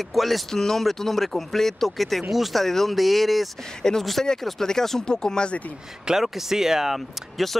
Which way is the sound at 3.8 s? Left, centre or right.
Centre.